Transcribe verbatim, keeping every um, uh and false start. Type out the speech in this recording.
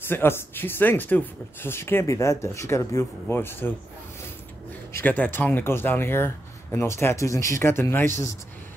Uh, she sings too, so she can't be that deaf. She's got a beautiful voice too. She's got that tongue that goes down here and those tattoos, and she's got the nicest.